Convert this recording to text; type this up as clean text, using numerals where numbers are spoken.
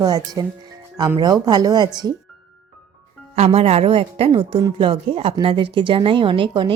আছেন। আমরাও ভালো আছি। আমার আরও একটা নতুন ব্লগে আপনাদেরকে জানাই অনেক অনেক।